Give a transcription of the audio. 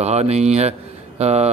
रहा नहीं है।